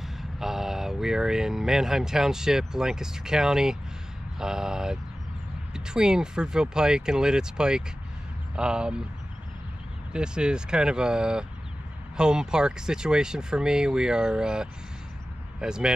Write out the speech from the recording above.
We are in Manheim Township, Lancaster County, between Fruitville Pike and Lititz Pike. This is kind of a home park situation for me. We are, as